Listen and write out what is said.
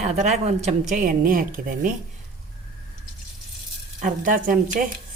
ಅದ್ರಾಗ ಒಂದು ಚಮಚ ಎಣ್ಣೆ ಹಾಕಿದ್ದೇನೆ, ಅರ್ಧ ಚಮಚ.